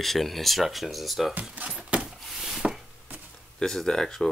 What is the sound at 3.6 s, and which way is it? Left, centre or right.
Speech, centre.